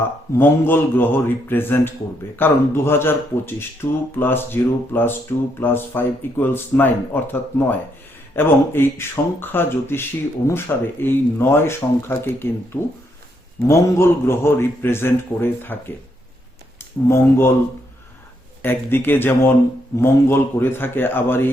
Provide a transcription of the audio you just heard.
মঙ্গল গ্রহ রিপ্রেজেন্ট করবে। কারণ 2025 2 + 0 + 2 + 5 = 9, অর্থাৎ 9। এবং এই সংখ্যা জ্যোতিষী অনুসারে এই 9 সংখ্যাকে কিন্তু মঙ্গল গ্রহ রিপ্রেজেন্ট করে থাকে। মঙ্গল একদিকে যেমন মঙ্গল করে থাকে, আবার এই